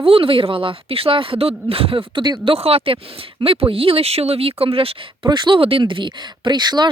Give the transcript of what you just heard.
Кавун вирвала, пішла туди до хати. Ми поїли з чоловіком вже ж. Пройшло годин дві. Прийшла.